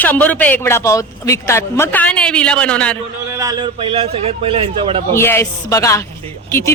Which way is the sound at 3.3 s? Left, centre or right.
Centre.